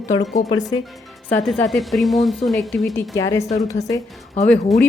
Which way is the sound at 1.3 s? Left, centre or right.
Centre.